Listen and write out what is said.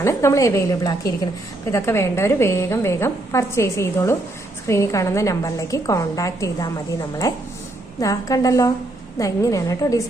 നമ്മൾ അവൈലബിൾ ആക്കിയിരിക്കുന്നത്. അപ്പോൾ ഇതൊക്കെ വേണ്ടവർ വേഗം വേഗം പർച്ചേസ് ചെയ്തോളൂ. സ്ക്രീനിൽ കാണുന്ന നമ്പറിലേക്ക് കോൺടാക്ട് ചെയ്താൽ മതി നമ്മളെ. ഇതാ കണ്ടല്ലോ, ഇതാ ഇങ്ങനെയാണ് കേട്ടോ.